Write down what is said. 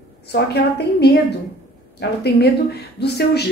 Só que ela tem medo. Ela tem medo do seu